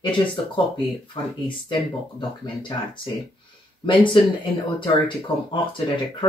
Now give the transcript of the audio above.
Het is de kopie van een Steenbok documentatie. Mensen in authority komen achter dat de